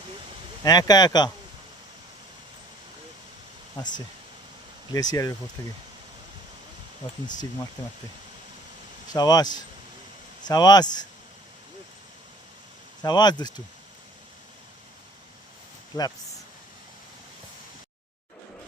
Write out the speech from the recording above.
একা একা আসছে গ্লেসিয়ারের উপর থেকে ওয়াকিং স্টিক মারতে মারতে। সাবাস সাবাস সাবাস দুষ্টু, ক্ল্যাপস।